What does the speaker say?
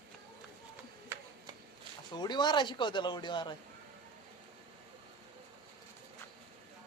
असं उडी माराय शिकव त्याला, उडी माराय.